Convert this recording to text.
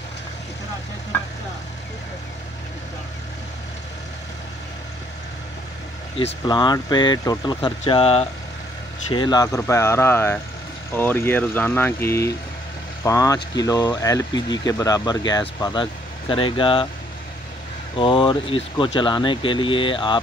इस प्लांट पे टोटल ख़र्चा 6 लाख रुपए आ रहा है और ये रोज़ाना की 5 किलो LPG के बराबर गैस पैदा करेगा। और इसको चलाने के लिए आप।